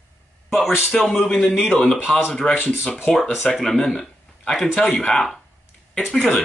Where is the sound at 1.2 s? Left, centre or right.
Centre.